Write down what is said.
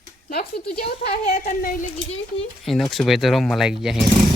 નકશું તું જેવું થાય હે તને નહીં લગી જેવી થી. એ નકશુભાઈ તો રમવા લાગી ગયા.